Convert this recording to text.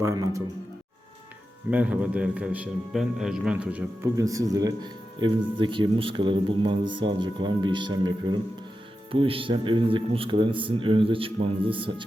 Emanet olun. Merhaba değerli kardeşlerim, ben Ercüment Hoca. Bugün sizlere evinizdeki muskaları bulmanızı sağlayacak olan bir işlem yapıyorum. Bu işlem evinizdeki muskaların sizin önünüze çıkmanızı